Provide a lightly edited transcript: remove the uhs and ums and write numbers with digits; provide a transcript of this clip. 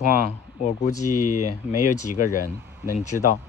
况我估计没有几个人能知道。